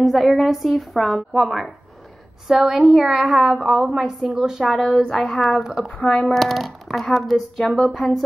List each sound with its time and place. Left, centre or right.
0.0 s speech: centre
2.7 s a woman's voice: centre
4.6 s speech: centre
6.0 s speech: centre
6.3 s speech: centre